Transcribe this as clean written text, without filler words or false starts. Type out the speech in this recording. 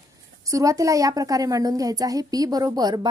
सुरुवातीला या प्रकारे मांडून घ्यायचं आहे. P बरोबर.